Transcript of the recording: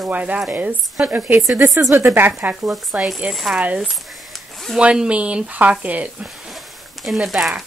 Why that is. Okay, so this is what the backpack looks like. It has one main pocket in the back.